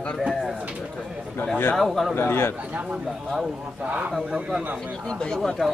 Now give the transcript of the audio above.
Nggak lihat, Tahu kalau nggak lihat. Nggak tahu, tahu-tahu kan itu ada.